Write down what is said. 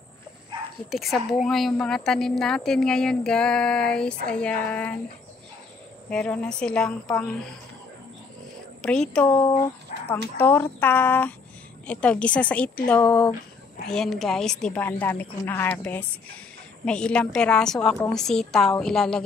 Hitik sa bunga yung mga tanim natin ngayon, guys. Ayan. Meron na silang pang prito, pang torta. Ito, gisa sa itlog. Ayan guys, 'di ba ang dami kong na-harvest. May ilang peraso akong sitaw ilalagay.